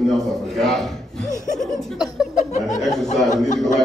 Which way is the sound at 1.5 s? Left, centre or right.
Centre.